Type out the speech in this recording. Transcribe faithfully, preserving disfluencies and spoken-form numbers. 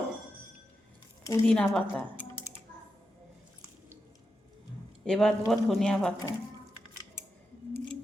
পুদিনা পাতা। এবার দেবো ধনিয়া পাতা।